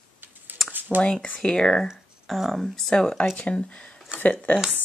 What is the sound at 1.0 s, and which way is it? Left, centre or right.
Speech, left.